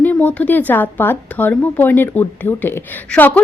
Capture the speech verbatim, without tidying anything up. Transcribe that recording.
মধ্য দিয়ে জাতপাত, ধর্ম, বর্ণের ঊর্ধ্বে উঠে সকল।